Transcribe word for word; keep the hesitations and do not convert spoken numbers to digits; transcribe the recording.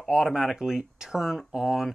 Automatically turn on.